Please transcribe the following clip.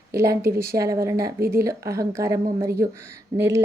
ఇలాంటి విషయాల వలన విధిలో అహంకారము మరియు.